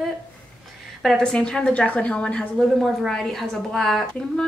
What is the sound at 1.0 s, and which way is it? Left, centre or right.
A woman's voice, centre.